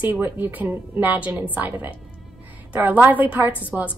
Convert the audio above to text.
See what you can imagine inside of it. There are lively parts as well as